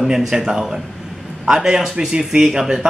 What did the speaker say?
Yang saya tahu kan. Ada yang spesifik,